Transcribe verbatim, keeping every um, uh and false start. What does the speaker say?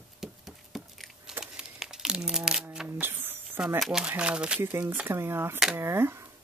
And from it we'll have a few things coming off there.